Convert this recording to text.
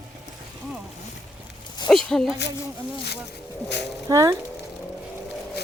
Uy, hala. Kaya yung ano, wag. Ha?